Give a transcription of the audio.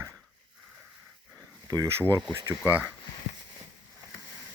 Тую шворку з тюка.